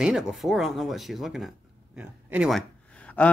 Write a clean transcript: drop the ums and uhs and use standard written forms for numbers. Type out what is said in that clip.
Seen it before. I don't know what she's looking at. Yeah. Anyway.